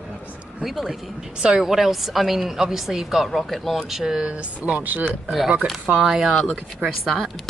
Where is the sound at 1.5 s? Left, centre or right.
Centre.